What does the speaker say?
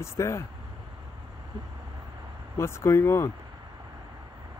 What's that? What's going on?